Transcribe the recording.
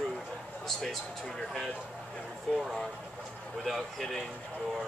The space between your head and your forearm without hitting your